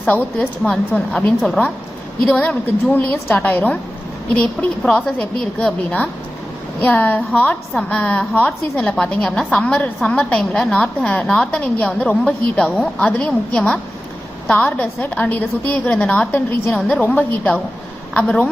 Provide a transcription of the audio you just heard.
South west monsoon அப்படின்னு சொல்கிறோம். இது வந்து நமக்கு ஜூன்லேயும் ஸ்டார்ட் ஆயிரும். இது எப்படி ப்ராசஸ் எப்படி இருக்குது அப்படின்னா, ஹாட் சீசனில் பார்த்தீங்க அப்படின்னா சம்மர் டைமில் நார்த்தன் இந்தியா வந்து ரொம்ப ஹீட் ஆகும். அதுலேயும் முக்கியமாக தார் டெசர்ட் அண்ட் இதை சுற்றி இருக்கிற இந்த நார்த்தன் ரீஜன் வந்து ரொம்ப ஹீட் ஆகும். அப்போ ரொம்ப